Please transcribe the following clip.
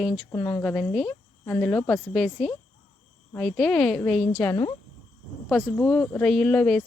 వేయించుకున్నాం కదండి, అందులో పసుపు వేసి అయితే వేయించాను. పసుపు రొయ్యల్లో వేసి.